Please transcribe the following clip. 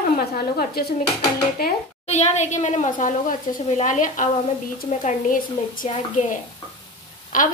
हम मसालों को अच्छे से मिक्स कर लेते हैं। तो यहाँ देखिए मैंने मसालों को अच्छे से मिला लिया। अब हमें बीच में करनी है इसमें जगह। अब।